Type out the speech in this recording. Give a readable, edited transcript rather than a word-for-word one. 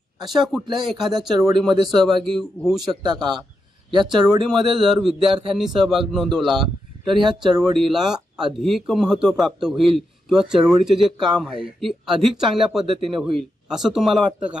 अशा कुठल्या एखाद्या चळवळीमध्ये सहभागी होऊ शकता का? या चळवळीमध्ये जर विद्यार्थ्यांनी सहभाग नोंदवला तर ह्या चळवळीला अधिक महत्त्व प्राप्त होईल किंवा चळवळीचे जे काम आहे ती अधिक चांगल्या पद्धतीने होईल असं तुम्हाला वाटतं का?